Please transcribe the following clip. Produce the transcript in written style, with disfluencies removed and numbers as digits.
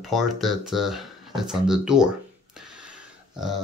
Part that it's on the door.